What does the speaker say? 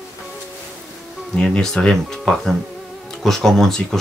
Një strehim të paktën kush ka mundësi, kush.